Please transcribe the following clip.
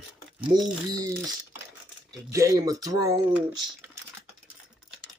Movies, the Game of Thrones.